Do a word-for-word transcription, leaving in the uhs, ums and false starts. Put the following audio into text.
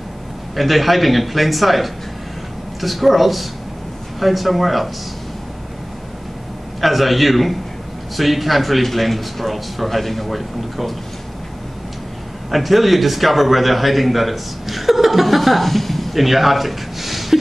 And they're hiding in plain sight. The squirrels hide somewhere else. As are you, so you can't really blame the squirrels for hiding away from the cold. Until you discover where they're hiding, that is. In your attic.